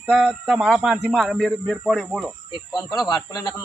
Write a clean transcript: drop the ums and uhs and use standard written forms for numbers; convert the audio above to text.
તમારા પાનથી મારે મેર મેર પડ્યો, બોલો. એક કામ કરો, વાટકો લઈને.